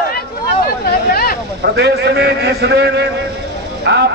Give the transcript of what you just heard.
प्रदेश में जिस दिन आप।